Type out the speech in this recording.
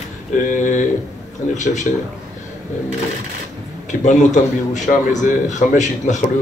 אני חושב שקיבלנו אותם בירושה מאיזה 5 התנחלויות.